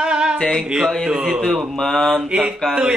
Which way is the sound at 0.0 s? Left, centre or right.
Right.